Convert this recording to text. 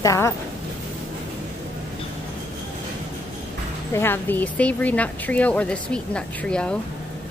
That. They have the savory nut trio or the sweet nut trio.